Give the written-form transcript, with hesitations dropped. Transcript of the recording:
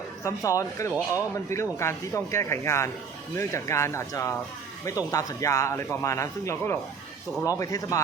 ซ้ำซ้อนก็เลยบอกว่าอ๋อมันเป็นเรื่องของการที่ต้องแก้ไขงาน เนื่องจากงานอาจจะไม่ตรงตามสัญญาอะไรประมาณนั้น ซึ่งเราก็แบบส่งคำร้องไปเทศบาล